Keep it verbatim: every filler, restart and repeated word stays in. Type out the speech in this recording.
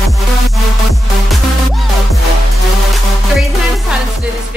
The reason I decided to do this